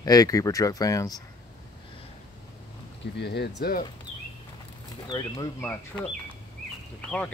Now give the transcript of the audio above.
Hey, Kreeper Truck fans. Give you a heads up. I'm getting ready to move my truck to car